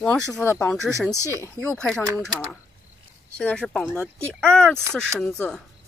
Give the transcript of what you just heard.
王师傅的绑直神器又派上用场了，现在是绑的第二次绳子。